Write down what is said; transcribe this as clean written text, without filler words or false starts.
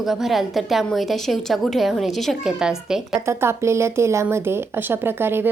भराल तर त्यामुळे त्या शेवच्या गुठळ्या होण्याची शक्यता असते. आता तापलेल्या तेलामध्ये अशा प्रकारे.